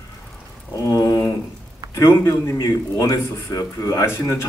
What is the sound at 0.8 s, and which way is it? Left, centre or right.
A man's voice, left.